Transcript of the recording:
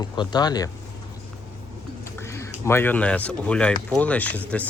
Далі. Майонез Гуляйполе 60.